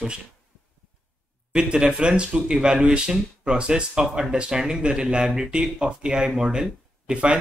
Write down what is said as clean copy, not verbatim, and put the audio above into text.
Question. With reference to evaluation process of understanding the reliability of AI model, define